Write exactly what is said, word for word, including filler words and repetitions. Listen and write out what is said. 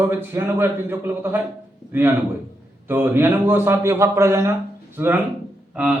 হবে ছিয়ানব্বই আর তিন যোগ করলে কত হয়? নিরানব্বই। তো নিরানব্বই সাত দিয়ে ভাগ করা যায় না, সুতরাং। আহ,